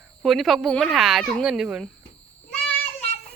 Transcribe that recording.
พูนนี่ผักบุ้งมันหาถุงเงินอยู่พุ่น